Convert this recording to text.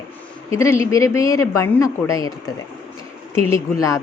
ಇದರಲ್ಲಿ ಬೇರೆ ಬೇರೆ ಬಣ್ಣ ಕೂಡ ಇರ್ತದೆ. ತಿಳಿ ಗುಲಾಬಿ.